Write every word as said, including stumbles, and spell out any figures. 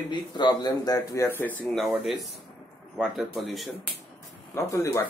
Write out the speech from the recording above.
Big problem that we are facing nowadays, water pollution. Not only water.